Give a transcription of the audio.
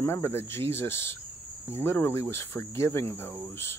Remember that Jesus literally was forgiving those.